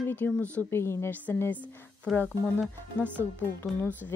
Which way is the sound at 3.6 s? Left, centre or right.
Left.